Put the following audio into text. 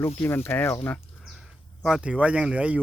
ลูกที่มันแพ้ออกนะ ก็ถือว่ายังเหลืออยู่